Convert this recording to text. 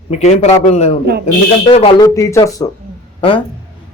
మీకేం ప్రాబ్లం లేదు, ఎందుకంటే వాళ్ళు టీచర్స్.